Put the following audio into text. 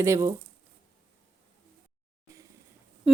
দেব।